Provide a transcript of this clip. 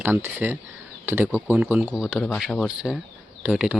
টানতেছে। তো দেখবো কোন কোন কবুতর বাসা করছে। তো এটাই।